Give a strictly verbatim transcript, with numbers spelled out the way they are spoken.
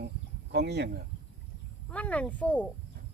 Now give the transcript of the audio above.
ของอีหยังเหรอ มันนั่นฟู